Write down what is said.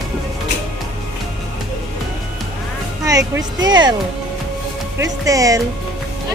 Hi, Cristel. Cristel.